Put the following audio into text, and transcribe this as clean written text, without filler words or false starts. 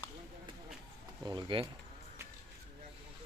உங்களுக்கு.